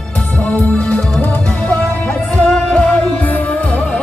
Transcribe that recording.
서울로 왔어요.